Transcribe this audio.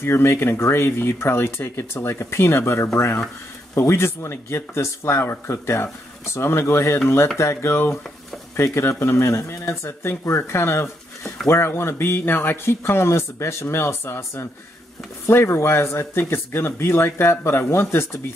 If you're making a gravy, you'd probably take it to like a peanut butter brown. But we just want to get this flour cooked out. So I'm going to go ahead and let that go. Pick it up in a minute. Minutes, I think we're kind of where I want to be. Now, I keep calling this a bechamel sauce, and flavor-wise, I think it's going to be like that, but I want this to be